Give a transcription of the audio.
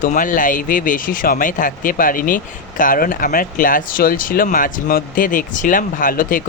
তোমার লাইভে বেশি সময় থাকতে পারিনি, কারণ আমার ক্লাস চলছিল, মাঝ মধ্যে দেখছিলাম। ভালো থেকো।